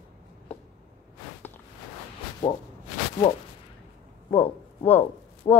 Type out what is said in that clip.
Whoa, whoa, whoa, whoa, whoa.